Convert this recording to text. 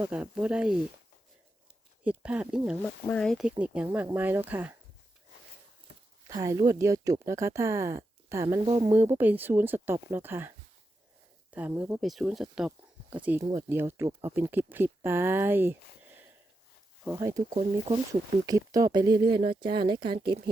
ก็บ่ได้ เฮ็ดภาพอีหยังมากมาย เทคนิคหยังมากมายเนาะค่ะ ถ่ายรวดเดียวจบนะคะ ถ้ามันบ่มือบ่ไปซูนสต็อปเนาะค่ะ ถ้ามือบ่ไปซูนสต็อปก็สิงวดเดียวจบ เอาเป็นคลิปๆ ไป ขอให้ทุกคนมีความสุขดูคลิปต่อไปเรื่อยๆ เนาะจ้า ในการเก็บเห็ด